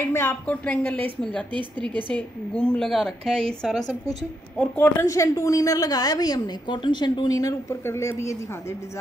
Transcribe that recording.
में आपको triangle less मिल जाती है, इस तरीके से गुम लगा रखा है ये सारा सब कुछ। और cotton shantung inner लगाया है भाई हमने, cotton shantung inner ऊपर कर ले, अभी ये दिखा दे।